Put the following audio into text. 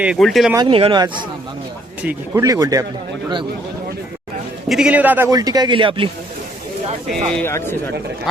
गोल्टीला मागणी का ना आज? ठीक आहे. कुठली गोल्टी आपली? किती गेली हो दादा गोल्टी? काय गेली आपली? 860.